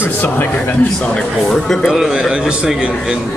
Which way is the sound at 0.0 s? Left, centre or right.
Left.